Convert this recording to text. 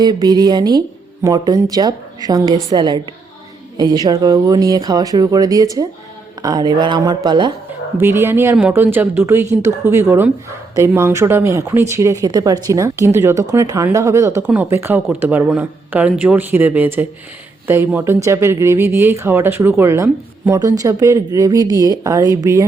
Biryani, mutton চাপ, সঙ্গে salad. এই যে সরকারবাবু নিয়ে খাওয়া শুরু করে দিয়েছে। আর এবার আমার পালা। বিরিয়ানি আর মটন চাপ দুটোই কিন্তু খুবই গরম, তাই মাংসটা আমি এখনই ছিঁড়ে খেতে পারছি না, কিন্তু যতক্ষণে ঠান্ডা হবে ততক্ষণ অপেক্ষাও করতে পারবো না, কারণ জোর খিদে পেয়েছে। তাই মটন চাপের গ্রেভি দিয়েই খাওয়াটা শুরু করলাম। মটন চাপের গ্রেভি দিয়ে আর এই বিরিয়ানি।